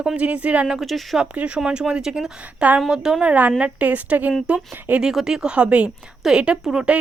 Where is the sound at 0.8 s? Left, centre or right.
Centre.